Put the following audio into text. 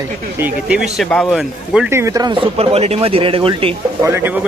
ठीक आहे, 2352. गोल्टी मित्रांनो, सुपर क्वालिटीमध्ये रेड गोल्टी क्वालिटी बघू.